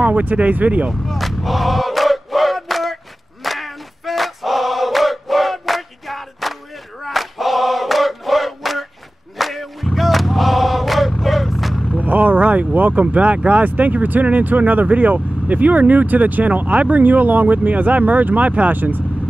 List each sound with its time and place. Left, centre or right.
0.0 s speech: right
1.0 s battle cry: centre
3.4 s choir: centre
9.4 s a sound: centre
12.0 s vehicle: right
13.0 s speech: right
17.0 s speech: right
18.8 s speech: right